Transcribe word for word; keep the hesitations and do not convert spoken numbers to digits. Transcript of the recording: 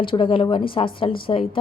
చూడగలవు అని శాస్త్రాలు సైతం.